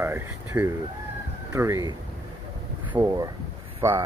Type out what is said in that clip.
2, 3, 4, 5.